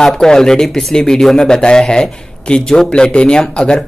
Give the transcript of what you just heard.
आपको ऑलरेडी पिछली वीडियो में बताया है कि जो प्लेटिनियम अगर